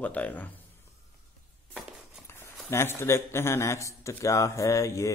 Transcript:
बताएगा। नेक्स्ट देखते हैं, नेक्स्ट क्या है, ये।